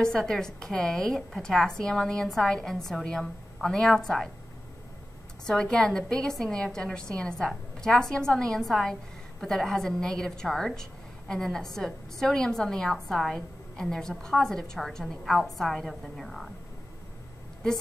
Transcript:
Notice that there's K, potassium on the inside and sodium on the outside. So again, the biggest thing that you have to understand is that potassium's on the inside, but that it has a negative charge, and then that sodium's on the outside, and there's a positive charge on the outside of the neuron. This